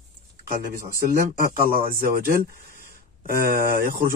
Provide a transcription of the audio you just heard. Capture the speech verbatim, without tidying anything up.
قال النبي صلى الله عليه وسلم، قال الله عز وجل: آه، يخرج.